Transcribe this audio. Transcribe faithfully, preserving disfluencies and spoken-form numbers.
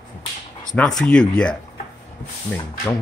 It's not for you yet. I mean, don't.